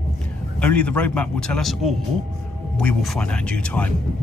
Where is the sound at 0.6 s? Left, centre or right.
Centre.